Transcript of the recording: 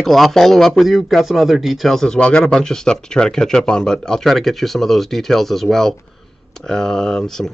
I'll follow up with you. Got some other details as well. Got a bunch of stuff to try to catch up on, but I'll try to get you some of those details as well. Some